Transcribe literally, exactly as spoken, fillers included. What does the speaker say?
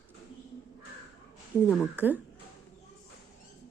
ഇനി നമുക്ക്.